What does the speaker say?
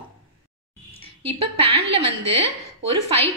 இப்போ பேனில் வந்து ஒரு 5